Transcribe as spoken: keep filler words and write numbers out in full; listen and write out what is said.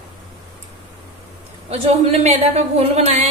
और जो हमने मैदा का घोल बनाया।